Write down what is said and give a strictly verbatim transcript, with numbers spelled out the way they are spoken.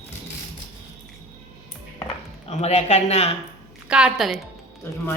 আমার একার না। কার তাহলে? তোর।